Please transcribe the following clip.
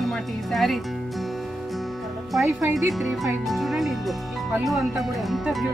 అనమాట ఈ శారీ. 5 5 3 5 చూడండి. ఇదిగో పళ్ళు అంతా కూడా ఎంత.